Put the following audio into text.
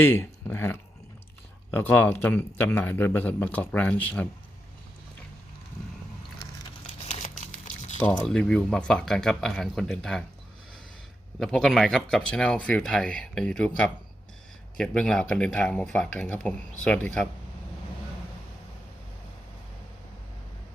นะฮะ แล้วก็จำหน่ายโดยบริษัทบางกอกแรนช์ครับ ก็รีวิวมาฝากกันครับอาหารคนเดินทาง แล้วพบกันใหม่ครับกับ Channel ฟิลไทยใน YouTube ครับ เก็บเรื่องราวการเดินทางมาฝากกันครับผม สวัสดีครับ